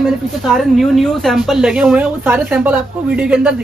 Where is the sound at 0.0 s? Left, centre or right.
Centre.